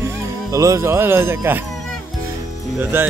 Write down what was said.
Awˬ lawn shawˍ lo ca kaꞈ.